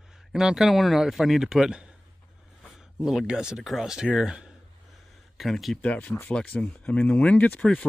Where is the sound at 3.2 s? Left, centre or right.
Centre.